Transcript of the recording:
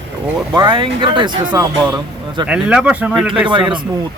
ഭയങ്കര ടേസ്റ്റ് സാമ്പാറും ചട്നിയും. എല്ലാ ഭക്ഷണവും നല്ല ഇഡ്ഡലിയൊക്കെ ഭയങ്കര സ്മൂത്ത്.